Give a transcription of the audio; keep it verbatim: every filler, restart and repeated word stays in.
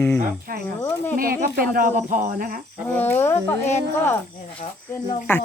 ใช่ค่ะ เออแม่ แม่ก็เป็นรปภนะคะ เออ ก็เอ็นก็เป็นร อ่ะ